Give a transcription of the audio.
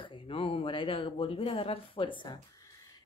¿No? Como para ir a volver a agarrar fuerza.